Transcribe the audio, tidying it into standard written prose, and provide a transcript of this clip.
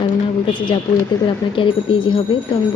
আর ওনারা বলতেছে যে আপু এতে করে আপনার ক্যারি করতে ইজি হবে। তো আমি